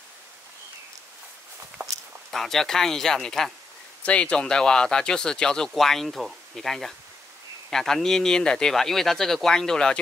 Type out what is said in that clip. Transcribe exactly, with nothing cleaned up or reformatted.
大家看一下，你看这种的话，它就是叫做观音土。你看一下，看它黏黏的，对吧？因为它这个观音土呢，就。